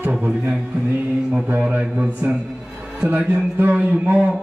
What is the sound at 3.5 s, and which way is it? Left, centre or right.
Music, right.